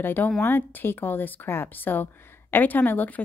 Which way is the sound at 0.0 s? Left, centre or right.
Left.